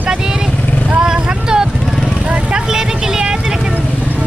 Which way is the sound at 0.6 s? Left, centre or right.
Left.